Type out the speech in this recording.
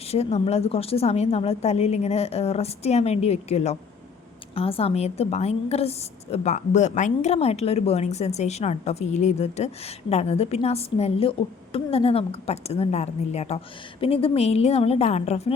നമ്മളത് കുറച്ച് സമയം നമ്മൾ തലയിൽ ഇങ്ങനെ റെസ്റ്റ് ചെയ്യാൻ വേണ്ടി വെക്കുമല്ലോ, ആ സമയത്ത് ഭയങ്കരമായിട്ടുള്ളൊരു ബേണിങ് സെൻസേഷനാണ് കേട്ടോ ഫീൽ ചെയ്തിട്ട് ഉണ്ടായിരുന്നത്. പിന്നെ ആ സ്മെല്ല് ഒട്ടും തന്നെ നമുക്ക് പറ്റുന്നുണ്ടായിരുന്നില്ല കേട്ടോ. പിന്നെ ഇത് മെയിൻലി നമ്മൾ ഡാൻഡ്രഫിന്.